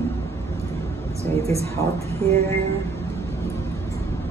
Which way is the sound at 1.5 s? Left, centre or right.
Centre.